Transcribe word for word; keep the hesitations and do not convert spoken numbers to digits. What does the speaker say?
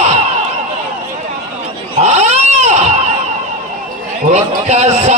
ఆ! ఒక్కసారి.